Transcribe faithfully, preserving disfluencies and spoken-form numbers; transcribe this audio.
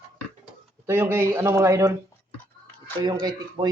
Ito yung kay ano mga idol. Ito yung kay Tikboy.